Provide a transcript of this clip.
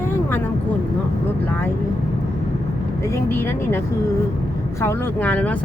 งมานำคนเนาะ รถหลายอยู่ แต่ยังดีนะนี่นะ คือเขาเลิกงานแล้วเนาะ